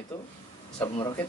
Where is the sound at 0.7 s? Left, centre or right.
Centre.